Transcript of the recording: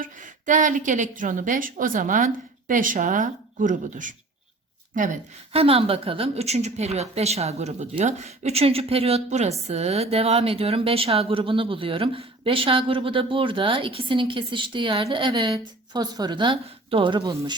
Değerlik elektronu 5, o zaman 5A grubudur. Evet, hemen bakalım. 3. periyot 5A grubu diyor. 3. periyot burası. Devam ediyorum. 5A grubunu buluyorum. 5A grubu da burada. İkisinin kesiştiği yerde, evet, fosforu da doğru bulmuş.